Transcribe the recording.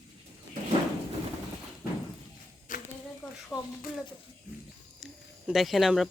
দেখেন আমরা।